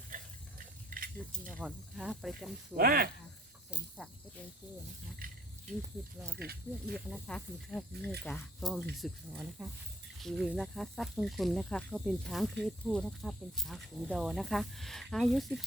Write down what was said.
สุดหล่อนะคะ ประจำสวนนะคะสมศักดิ์เอเวนเจอร์นะคะ มีสุดหล่ออยู่เชือกเดียวนะคะคุณพ่อคุณแม่จ๋าก็มีสุดหล่อนะคะคือนะคะทรัพย์มงคลนะคะ ก็เป็นช้างเพศผู้นะคะ เป็นช้างสีดอนะคะ อายุ